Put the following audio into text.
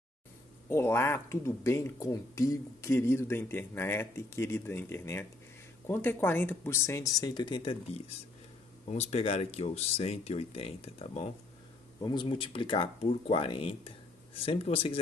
Olá, tudo bem contigo, querido da internet, querida da internet? Quanto é 40% de 180 dias? Vamos pegar aqui o 180, tá bom? Vamos multiplicar por 40. Sempre que você quiser